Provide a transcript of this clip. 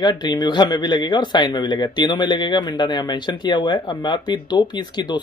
Dream yoga में भी लगेगा और साइन में भी लगेगा, तीनों में लगेगा। मिंडा ने यहाँ मेंशन किया हुआ है। MRP 2 piece की 200।